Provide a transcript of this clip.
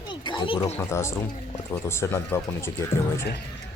જે ગોરખનાથ આશ્રમ અથવા તો શેરનાથ બાપુની જગ્યા કહેવાય છે.